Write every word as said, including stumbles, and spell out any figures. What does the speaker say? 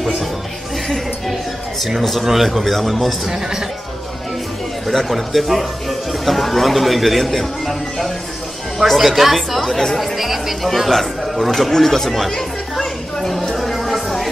Por favor. Si no, nosotros no les convidamos el Monster. ¿Verdad? Con el Tefi estamos probando los ingredientes. Por si acaso, Tefi, por si acaso. Estén envenenados. Pero claro, por nuestro público hacemos esto.